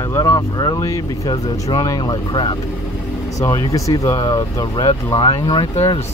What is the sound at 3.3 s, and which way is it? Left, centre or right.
Speech, centre.